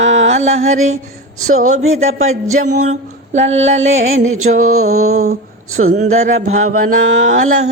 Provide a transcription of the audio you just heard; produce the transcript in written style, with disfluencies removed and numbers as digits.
లహరి శోభిత పద్యము లల్లలేనిచో సుందర భవనాలహరి.